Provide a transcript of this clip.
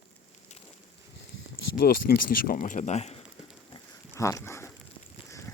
Особливо з таким сніжком виглядає. Гарно.